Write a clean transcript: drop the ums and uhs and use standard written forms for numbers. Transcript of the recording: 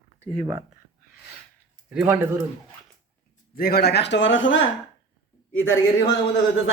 বাদ। রিফান্ডে ধরুন, যে কটা কাস্টমার আছে না, এই তারিখে রিফান্ডের মধ্যে।